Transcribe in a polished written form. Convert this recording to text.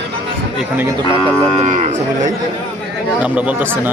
এখানে কিন্তু টাকার লেনদেন হতেছে বলেই আমরা বলতেছি না।